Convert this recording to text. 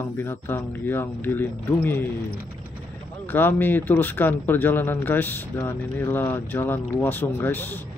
Binatang yang dilindungi. Kami teruskan perjalanan guys, dan inilah jalan Luasung guys.